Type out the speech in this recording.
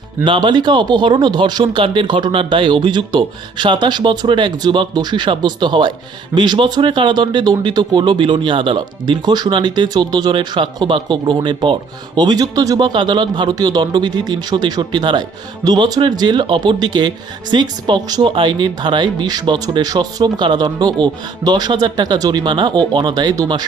নাবালিকা অপহরণ ও ধর্ষণ কাণ্ডের ঘটনার দায়ে অভিযুক্ত 27 বছরের এক যুবক দোষী সাব্যস্ত হওয়ায় 20 বছরের কারাদণ্ডে দণ্ডিত করল বিলোনিয়া আদালত। দীর্ঘ শুনানিতে 14 জনের সাক্ষ্য বাক্য গ্রহণের পর অভিযুক্ত যুবক আদালত ভারতীয় দণ্ডবিধি 363 ধারায় 2 বছরের জেল, অপরদিকে 6 পক্সো আইনের ধারায় 20 বছরের সশ্রম কারাদণ্ড ও 10,000 টাকা জরিমানা ও অনাদায়ে 2 মাস।